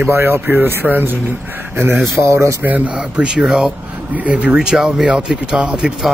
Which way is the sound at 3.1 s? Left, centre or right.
Centre.